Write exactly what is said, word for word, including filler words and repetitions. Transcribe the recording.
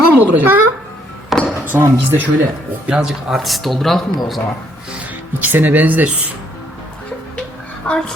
Mı dolduracağım? O zaman biz de şöyle birazcık artist dolduralım da o zaman. İki sene benzi de. Artist.